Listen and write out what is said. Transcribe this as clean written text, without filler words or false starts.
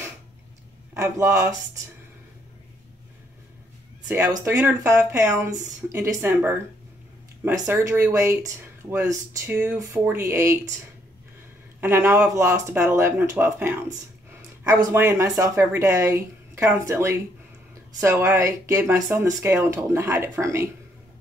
I've lost, see, I was 305 pounds in December. My surgery weight was 248, and I know I've lost about 11 or 12 pounds. I was weighing myself every day, constantly, so I gave my son the scale and told him to hide it from me.